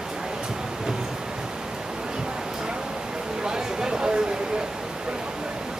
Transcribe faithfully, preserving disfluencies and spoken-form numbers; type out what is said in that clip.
Right? What do you want to?